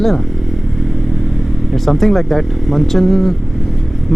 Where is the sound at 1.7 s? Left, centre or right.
Centre.